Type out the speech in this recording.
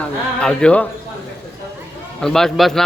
આવજો હો. અને બસ બસ ના.